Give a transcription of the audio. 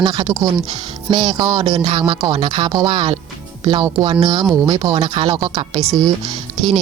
นะคะ ทุกคนแม่ก็เดินทางมาก่อนนะคะ เพราะว่า เรากลัวเนื้อหมูไม่พอนะคะ เราก็กลับไปซื้อที่ใน